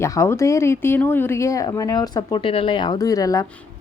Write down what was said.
ಯಾವುದೇ ರೀತಿಯೂ ಇವರಿಗೆ ಮನೆಯವ್ರ ಸಪೋರ್ಟ್ ಇರಲ್ಲ, ಯಾವುದೂ ಇರಲ್ಲ.